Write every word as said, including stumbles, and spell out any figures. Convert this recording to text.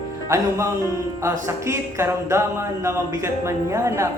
Anumang ah, sakit, karamdaman na mabigat man yan na.